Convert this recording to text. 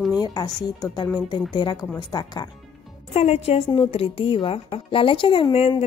Así totalmente entera como está acá. Esta leche es nutritiva. La leche de almendra.